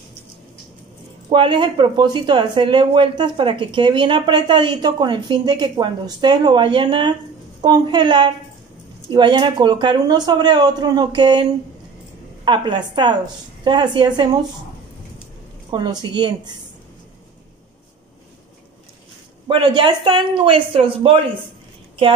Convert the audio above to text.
¿Cuál es el propósito de hacerle vueltas? Para que quede bien apretadito, con el fin de que cuando ustedes lo vayan a congelar y vayan a colocar uno sobre otro, no queden aplastados. Entonces así hacemos con los siguientes. Bueno, ya están nuestros bolis.